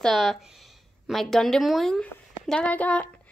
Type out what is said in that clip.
My Gundam Wing that I got.